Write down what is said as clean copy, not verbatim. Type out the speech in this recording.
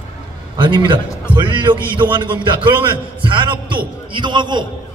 아닙니다. 권력이 이동하는 겁니다. 그러면 산업도 이동하고.